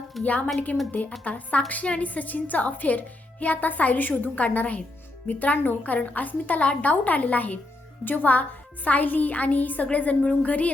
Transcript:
या मालिकेमध्ये आता साक्षी आणि सचिनचं अफेअर हे आता सायली शोधून काढणार आहे मित्रांनो, कारण अस्मिताला डाऊट आलेला आहे. जेव्हा सायली आणि सगळेजण मिळून घरी.